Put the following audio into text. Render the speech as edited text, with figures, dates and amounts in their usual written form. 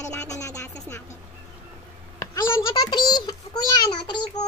Lahat ng nagastos natin. Ayun, ito 3, kuya, ano, 3, 4,